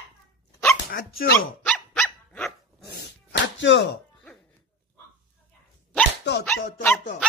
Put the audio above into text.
아쭈! 아쭈! 또, 또, 또, 또.